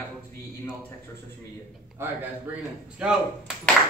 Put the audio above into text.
Networks via email, text, or social media. All right, guys, bring it in. Let's go.